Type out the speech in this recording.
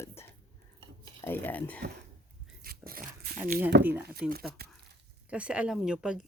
Ayan. Ito pa. Anihan din natin to. Kasi alam nyo, pag